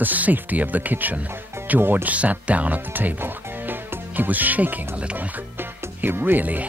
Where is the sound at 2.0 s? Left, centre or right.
Right.